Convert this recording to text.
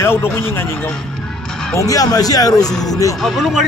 Ya utu okunyinganyinga. Ongiyama tji ya yere otjiuru nai.